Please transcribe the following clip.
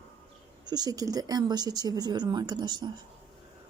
Şu şekilde en başa çeviriyorum arkadaşlar.